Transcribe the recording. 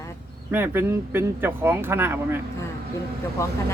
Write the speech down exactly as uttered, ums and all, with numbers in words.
แม่เป็นเป็นเจ้าของคณะบ่แม่ ค่ะเป็นเจ้าของคณะ